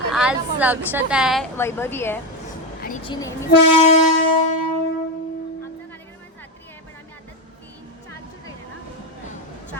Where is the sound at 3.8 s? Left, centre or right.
Left.